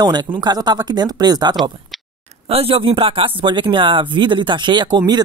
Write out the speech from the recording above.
Né? No caso eu tava aqui dentro preso, tá, tropa? Antes de eu vir pra cá, vocês podem ver que minha vida ali tá cheia, a comida.